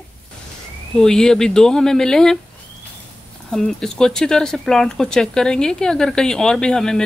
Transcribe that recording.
तो ये अभी दो हमें मिले हैं। हम इसको अच्छी तरह से प्लांट को चेक करेंगे कि अगर कहीं और भी हमें मिले।